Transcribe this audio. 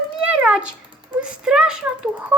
Umierać! Mój straszna tu.